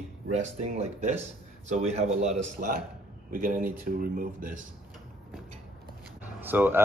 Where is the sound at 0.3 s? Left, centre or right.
Right.